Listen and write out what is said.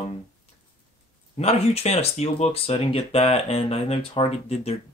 Not a huge fan of steelbooks, so I didn't get that, and I know Target did their